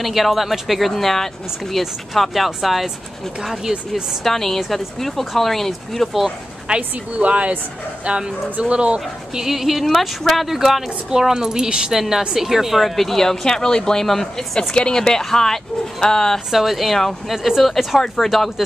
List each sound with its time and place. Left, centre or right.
0.0 s speech: centre
3.9 s speech: centre
6.7 s a woman's voice: right
9.3 s a woman's voice: centre
11.1 s a woman's voice: centre
14.0 s speech: centre
16.4 s speech: centre